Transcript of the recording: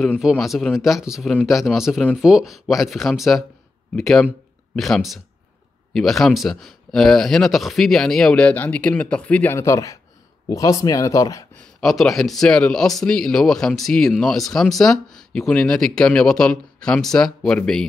من فوق مع صفر من تحت، وصفر من تحت مع صفر من فوق. 1 في 5 بكام؟ ب5، يبقى 5. هنا تخفيض يعني إيه يا أولاد؟ عندي كلمة تخفيض يعني طرح، وخصم يعني طرح. اطرح السعر الأصلي اللي هو 50 ناقص 5، يكون الناتج كام يا بطل؟ 45.